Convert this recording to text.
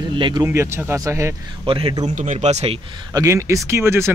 Leg room भी अच्छा खासा है और हेड रूम तो मेरे पास है ही। अगेन इसकी वजह से।